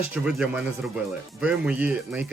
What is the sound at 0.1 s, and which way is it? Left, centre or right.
Speech, centre.